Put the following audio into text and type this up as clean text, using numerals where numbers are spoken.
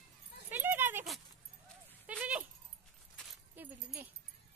पिल्लू इधर देखो, पिल्लू ले, ये बिल्लू ले।